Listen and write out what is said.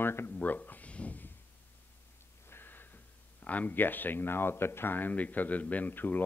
Market Brook. I'm guessing now at the time because it's been too long.